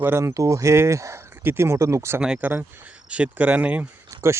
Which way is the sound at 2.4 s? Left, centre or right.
Right.